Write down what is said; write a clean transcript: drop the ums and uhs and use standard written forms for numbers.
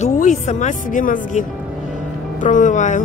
И сама себе мозги промываю.